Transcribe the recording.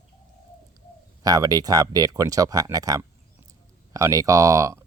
ครับสวัสดีครับเดชคนชอบพระนะครับ เอานี้ก็